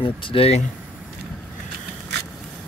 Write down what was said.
It today.